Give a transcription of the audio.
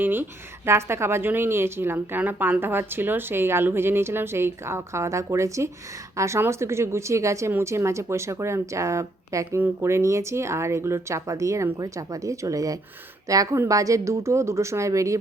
রাস্তা খাবার জন্যই নিয়েছিলাম, কেননা পান্তা ভাত ছিল, সেই আলু ভেজে নিয়েছিলাম, সেই খাওয়া দাওয়া করেছি। আর সমস্ত কিছু গুছিয়ে গেছে, মুছে মাছে পরিষ্কার করে আমি প্যাকিং করে নিয়েছি। আর এগুলোর চাপা দিয়ে এরম করে চাপা দিয়ে চলে যায়। তো এখন বাজে 2টোর সময় বেরিয়ে।